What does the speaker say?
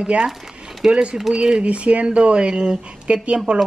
Ya, yo les voy a ir diciendo el qué tiempo lo